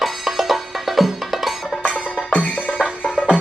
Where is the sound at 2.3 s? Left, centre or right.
Left.